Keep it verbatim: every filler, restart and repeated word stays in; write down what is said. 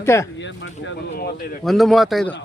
Okay, ಒಂದು ಮೂವತ್ತೈದು.